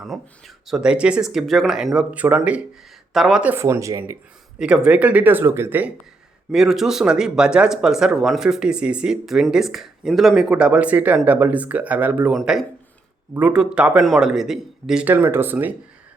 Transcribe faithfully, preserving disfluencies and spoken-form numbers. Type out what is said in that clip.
So దయచేసి skip చేయకుండా end వరకు చూడండి, తర్వాతే ఫోన్ చేయండి. ఇక వెహికల్ డీటెయిల్స్లోకి వెళ్తే మీరు చూస్తున్నది Bajaj Pulsar one fifty C C twin disc. ఇందులో మీకు double seat and double disc available ఉంటాయి. Bluetooth top end model ఇది. డిజిటల్ మీటర్ వస్తుంది.